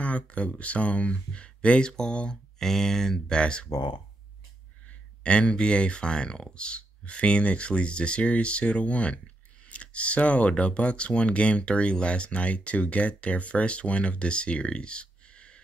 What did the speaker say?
Talk some baseball and basketball. NBA Finals. Phoenix leads the series 2-1. So the Bucks won Game 3 last night to get their first win of the series.